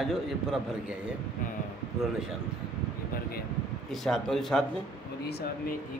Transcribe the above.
जो ये पूरा भर गया, ये हाँ पूरा निशान था। ये भर गया। इस हाथ और इस हाथ में, और इस हाथ में।